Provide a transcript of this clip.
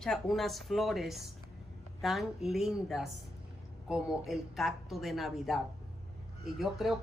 Unas flores tan lindas como el cacto de Navidad. Y yo creo